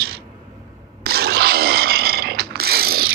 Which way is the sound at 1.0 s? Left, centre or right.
Right.